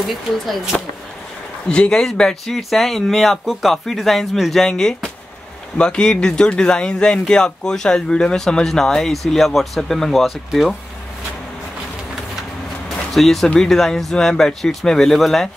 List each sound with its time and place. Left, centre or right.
0.7 s speech: centre
13.1 s speech: centre